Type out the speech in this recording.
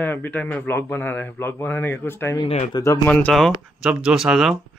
अभी टाइम में व्लॉग बना रहे हैं। व्लॉग बनाने का कुछ टाइमिंग नहीं होता, जब मन चाहो जब जोश आ जाओ।